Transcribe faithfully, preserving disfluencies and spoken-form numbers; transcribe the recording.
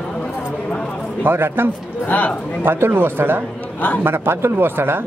ఓ రత్నం, పంతులు పోస్తాడా? మన పంతులు పోస్తాడా?